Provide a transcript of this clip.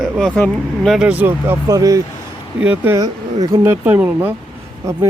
এখন নেটের যুগ, আপনার এই ইয়েতে এখন নেট নাই মনে না, আপনি।